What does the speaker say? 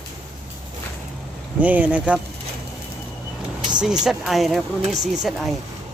นี่นะครับ CZI นะครับรุ่นนี้ CZI.